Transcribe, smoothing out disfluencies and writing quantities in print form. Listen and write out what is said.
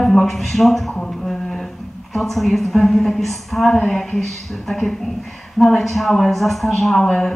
Wewnątrz, w środku, to, co jest we mnie takie stare, jakieś takie naleciałe, zastarzałe.